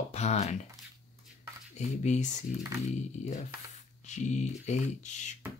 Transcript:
Pond. A, B, C, D, E, F, G, H.